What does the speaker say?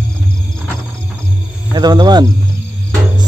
Ya teman-teman.